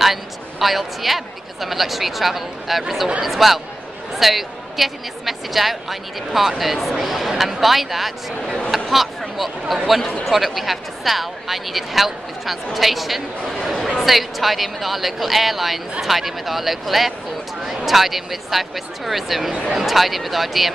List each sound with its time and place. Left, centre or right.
0.0 s speech: centre
9.2 s a sound: centre
9.8 s speech: centre